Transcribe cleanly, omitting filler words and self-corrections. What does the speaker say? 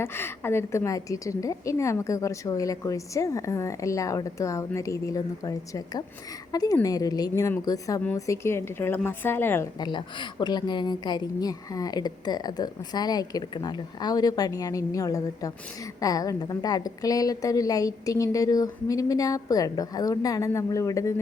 അതെടുത്ത് മാറ്റിയിട്ടുണ്ട്. ഇനി നമുക്ക് കുറച്ച് ഓയിലൊക്കെ ഒഴിച്ച് എല്ലായിടത്തും ആവുന്ന രീതിയിലൊന്ന് കുഴച്ച് വെക്കാം. അധികം നേരമില്ല. ഇനി നമുക്ക് സമൂസയ്ക്ക് വേണ്ടിയിട്ടുള്ള മസാലകളുണ്ടല്ലോ, ഉരുളൻകിഴങ്ങ് കരിഞ്ഞ് എടുത്ത് അത് മസാലയാക്കി എടുക്കണമല്ലോ, ആ ഒരു പണിയാണ് ഇനിയുള്ളത് കേട്ടോ. കണ്ടോ നമ്മുടെ അടുക്കളയിലത്തെ ഒരു ലൈറ്റിങ്ങിന്റെ ഒരു മിനുമിനാപ്പ് കണ്ടോ? അതുകൊണ്ടാണ് നമ്മളിവിടെ നിന്ന്.